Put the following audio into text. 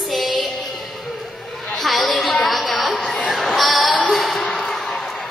Say hi, Lady Gaga.